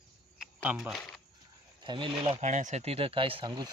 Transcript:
आंबा फॅमिलीला खाण्यासाठी तर काय सांगूच.